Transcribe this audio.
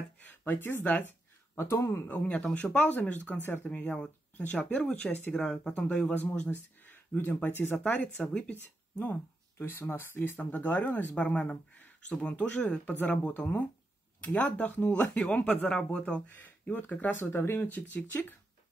Пойти сдать. Потом у меня там еще пауза между концертами. Я вот сначала первую часть играю, потом даю возможность людям пойти затариться, выпить. Ну, то есть у нас есть там договоренность с барменом, чтобы он тоже подзаработал. Ну, я отдохнула, и он подзаработал. И вот как раз в это время чик-чик-чик.